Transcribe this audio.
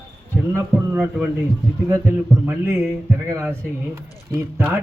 చిన్నప్పుడు ఉన్నటువంటి స్థితిగతులు ఇప్పుడు మళ్ళీ తిరగరాసి ఈ తాటి.